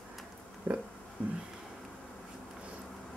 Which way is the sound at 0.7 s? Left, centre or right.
Right.